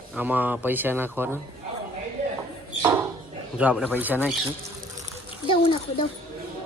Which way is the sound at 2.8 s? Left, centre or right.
Centre.